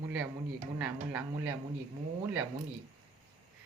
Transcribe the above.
มุนแล้วหมุนอีกหมุนหน้าหมุนหลังหมุนแล้วหมุนอีกหมุนแล้วหมุนอีก